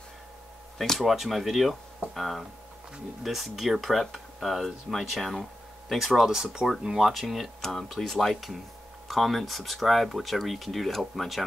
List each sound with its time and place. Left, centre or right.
0.9 s speech: centre